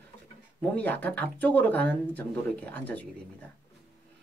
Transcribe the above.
몸이 약간 앞쪽으로 가는 정도로 이렇게 앉아주게 됩니다.